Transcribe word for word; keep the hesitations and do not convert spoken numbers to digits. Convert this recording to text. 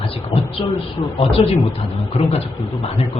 아직 어쩔 수, 어쩌지 못하는 그런 가족들도 많을 것.